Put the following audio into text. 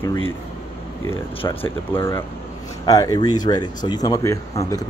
Can read it. Yeah, just try to take the blur out. All right, it reads ready. So you come up here, look up.